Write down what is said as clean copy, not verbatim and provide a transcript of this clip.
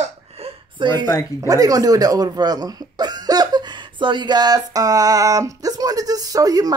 See, Well, thank you, what they gonna do with the older brother? So you guys, just wanted to just show you my.